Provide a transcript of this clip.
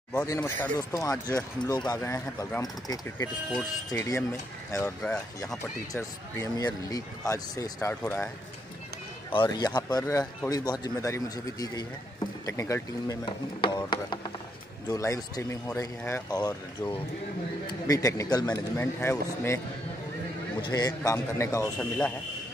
बहुत ही नमस्कार दोस्तों, आज हम लोग आ गए हैं बलरामपुर के cricket sports stadium में और यहाँ पर teachers premier league आज से स्टार्ट हो रहा है और यहाँ पर थोड़ी बहुत जिम्मेदारी मुझे भी दी गई है। टेक्निकल टीम में मैं हूँ और जो लाइव स्ट्रीमिंग हो रही है और जो भी टेक्निकल मैनेजमेंट है उसमें मुझे काम करने का अवसर मिला है।